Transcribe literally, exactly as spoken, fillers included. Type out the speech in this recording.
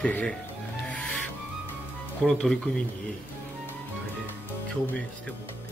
て、この取り組みに大変共鳴しても。